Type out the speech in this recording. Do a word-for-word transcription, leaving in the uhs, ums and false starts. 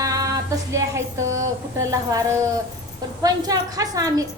तसले आहेत कुठं लहार, पण पंचाळ खास आम्ही.